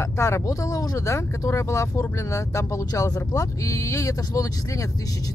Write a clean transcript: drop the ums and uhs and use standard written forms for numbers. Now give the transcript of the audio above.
Та работала уже, да, которая была оформлена, там получала зарплату, и ей это шло начисление, это.